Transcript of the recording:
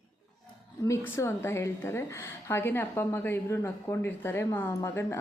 Mix ಅಂತ ಹೇಳ್ತಾರೆ. ಹಾಗೆಯೇ ಅಪ್ಪ ಮಗ ಇಬ್ಬರು ನಕ್ಕೊಂಡಿರ್ತಾರೆ. ಮಗನ.